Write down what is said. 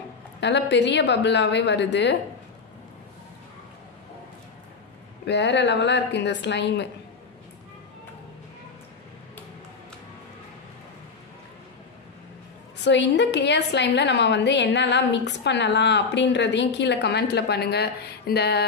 நல்லா பெரிய பபுளாகவே வருது. வேறு லெவலாக இருக்குது இந்த ஸ்லைமு. ஸோ இந்த கிளியர் ஸ்லைமில் நம்ம வந்து என்னெல்லாம் மிக்ஸ் பண்ணலாம் அப்படின்றதையும் கீழே கமெண்ட்டில் பண்ணுங்கள். இந்த